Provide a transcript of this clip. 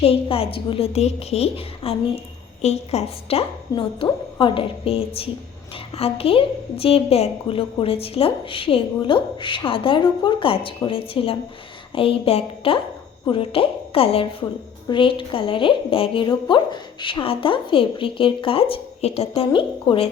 সেই কাজগুলো দেখেই আমি এই কাজটা নতুন অর্ডার পেয়েছি। আগের যে ব্যাগগুলো করেছিলাম সেগুলো সাদার উপর কাজ করেছিলাম। এই ব্যাগটা পুরোটাই কালারফুল, রেড কালারের ব্যাগের ওপর সাদা ফেব্রিকের কাজ এটাতে আমি করে।